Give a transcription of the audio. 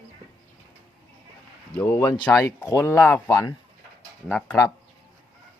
โยวันชัยคนล่าฝัน นะครับ